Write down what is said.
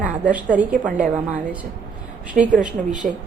આદર્શ તરીકે પણ લેવામાં આવે છે. શ્રી કૃષ્ણ વિશે.